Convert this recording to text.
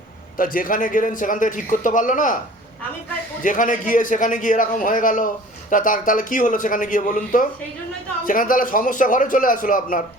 তা যেখানে গেলেন সেখান থেকে ঠিক করতে পারলো না? আমি প্রায় যেখানে গিয়ে সেখানে গিয়ে এরকম হয়ে গেল, তাহলে কি হলো সেখানে গিয়ে বলুন তো? সেই জন্যই তো আমি সেখানে তাহলে সমস্যা ঘরে চলে আসলো আপনার।